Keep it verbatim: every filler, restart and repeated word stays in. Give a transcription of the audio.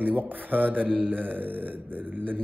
لوقف هذا.